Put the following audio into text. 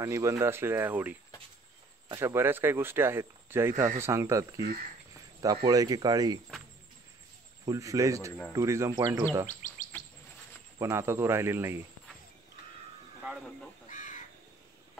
आणि बंद असलेल्या या होडी. अशा बऱ्याच काही गोष्टी आहेत ज्या इथं असं सांगतात की तापोळा एकेकाळी फुल fledged tourism point होता, पण आता तो राहिलेला नाही आहे.